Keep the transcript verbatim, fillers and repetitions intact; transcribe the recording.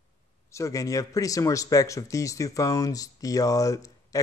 So again, you have pretty similar specs with these two phones. The uh,